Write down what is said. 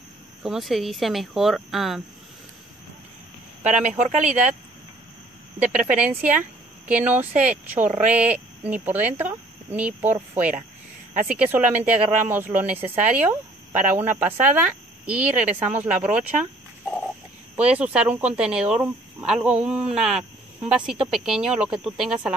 ¿Cómo se dice mejor? Para mejor calidad, de preferencia que no se chorree ni por dentro ni por fuera. Así que solamente agarramos lo necesario para una pasada y regresamos la brocha. Puedes usar un contenedor, un vasito pequeño, lo que tú tengas a la